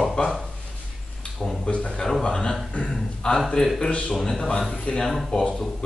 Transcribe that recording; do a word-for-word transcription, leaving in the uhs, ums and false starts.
Con questa carovana altre persone davanti che le hanno posto.